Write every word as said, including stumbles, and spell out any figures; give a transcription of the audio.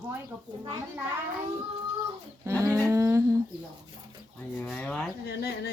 ห้อยกระปุกมันหลาย อืม ไปไว้ไว้